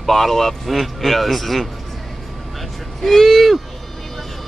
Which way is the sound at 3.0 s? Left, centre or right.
Centre.